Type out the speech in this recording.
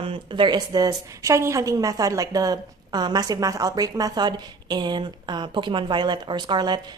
There is this shiny hunting method, like the massive mass outbreak method in Pokemon Violet or Scarlet.